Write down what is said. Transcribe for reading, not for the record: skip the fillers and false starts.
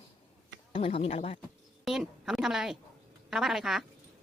เหมือนหอมนินอาละวาดนินหอมนินทำอะไรอาละวาดอะไรคะ?